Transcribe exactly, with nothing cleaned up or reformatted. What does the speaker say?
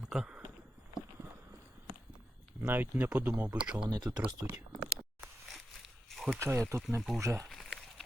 Навіть не подумав би, що вони тут ростуть. Хоча я тут не був вже.